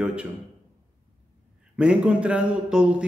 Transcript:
Me he encontrado todo tipo